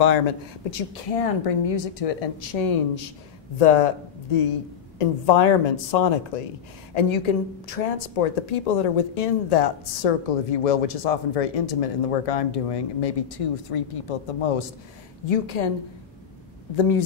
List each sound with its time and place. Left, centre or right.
0.0 s a woman's voice: left
16.7 s speech: left